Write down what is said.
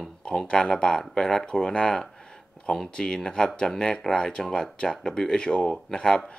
ของการระบาดไวรัสโคโรนา ของจีนนะครับจำแนกรายจังหวัดจาก WHO นะครับ